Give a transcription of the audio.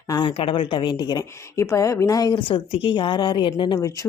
கடவுள்கிட்ட வேண்டிக்கிறேன். இப்போ விநாயகர் சதுர்த்திக்கு யார் யார் என்னென்ன வச்சு.